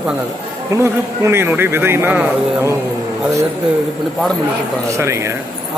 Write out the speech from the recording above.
அது புனுகு பூனையினுடைய விதைனா அதை எடுத்து இது பண்ணி பாடம் பண்ணி வச்சுருப்பாங்க. சரிங்க.